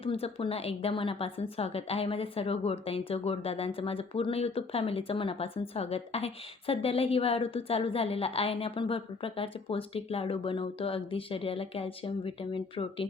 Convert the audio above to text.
तुमचं पुन्हा एकदा मनापासून स्वागत आहे. माझ्या सर्व गोडताईंचं, गोडदादांचं, माझं पूर्ण यूट्यूब फॅमिलीचं मनापासून स्वागत आहे. सध्याला हिवाळा ऋतू चालू झालेला आहे आणि आपण भरपूर प्रकारचे पौष्टिक लाडू बनवतो. अगदी शरीराला calcium, vitamin, protein.